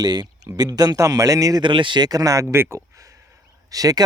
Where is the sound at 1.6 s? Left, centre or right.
Right.